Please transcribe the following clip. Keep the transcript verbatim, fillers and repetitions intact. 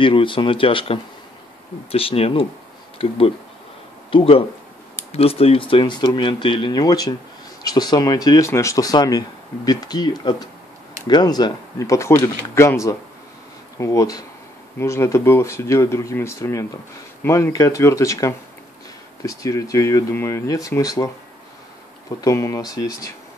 Регулируется натяжка, точнее, ну, как бы туго достаются инструменты или не очень. Что самое интересное, что сами битки от Ганза не подходят к Ганза. Вот. Нужно это было все делать другим инструментом. Маленькая отверточка. Тестировать ее, я думаю, нет смысла. Потом у нас есть.